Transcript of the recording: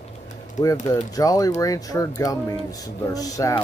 We have the Jolly Rancher gummies. They're sour.